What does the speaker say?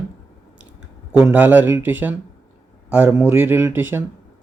Kondhala railway station, Armori railway station.